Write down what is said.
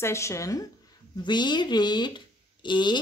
Session, we read A.